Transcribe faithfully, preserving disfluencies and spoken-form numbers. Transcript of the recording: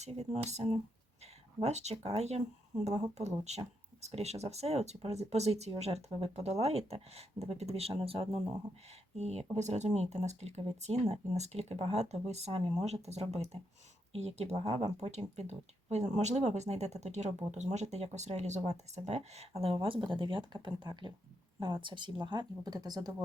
Ці відносини. Вас чекає благополуччя. Скоріше за все, оцю позицію жертви ви подолаєте, де ви підвішені за одну ногу, і ви зрозумієте, наскільки ви цінна і наскільки багато ви самі можете зробити, і які блага вам потім підуть. Ви, можливо, ви знайдете тоді роботу, зможете якось реалізувати себе, але у вас буде дев'ятка пентаклів. Це всі блага, і ви будете задоволені.